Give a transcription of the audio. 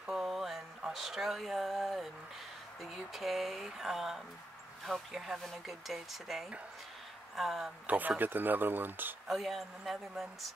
And Australia and the UK. Hope you're having a good day today. Don't forget the Netherlands. Oh yeah, and the Netherlands.